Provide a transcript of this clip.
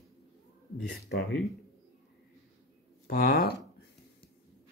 Disparu par.